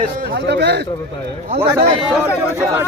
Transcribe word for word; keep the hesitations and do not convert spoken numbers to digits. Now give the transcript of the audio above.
All the best.